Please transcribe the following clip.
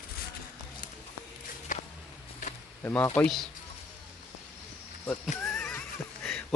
May mga koys. What?